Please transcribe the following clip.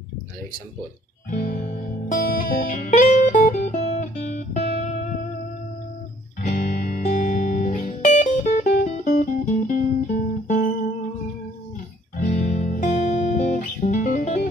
Another example.